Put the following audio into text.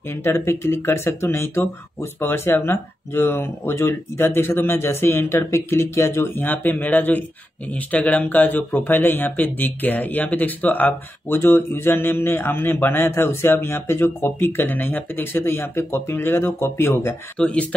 Enter पे click कर सकते हो, नहीं तो उस प्रकार से अपना जो वो जो इधर देख सकते हो, मैं जैसे ही एंटर पे क्लिक किया जो यहाँ पे मेरा जो इंस्टाग्राम का जो प्रोफाइल है यहाँ पे दिख गया है। यहाँ पे देख सकते हो आप वो जो यूजर नेम ने हमने बनाया था उसे आप यहाँ पे जो कॉपी कर लेना। यहाँ पे देख सकते हो यहाँ पे कॉपी मिलेगा तो कॉपी हो गया। तो इस